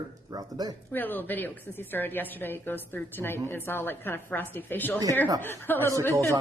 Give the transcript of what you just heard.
Throughout the day. We had a little video since he started yesterday. It goes through tonight, and it's all like kind of frosty facial hair. A little bit.